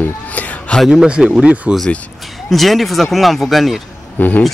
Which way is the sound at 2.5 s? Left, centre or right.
Centre.